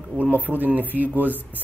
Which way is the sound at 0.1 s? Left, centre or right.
Right.